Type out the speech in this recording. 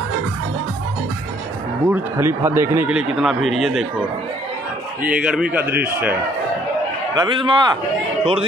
बुर्ज खलीफा देखने के लिए कितना भीड़, ये देखो, ये गर्मी का दृश्य है। रवीश माँ छोड़।